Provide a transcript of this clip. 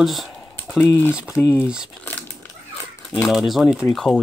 Please, please. You know, there's only 3 codes.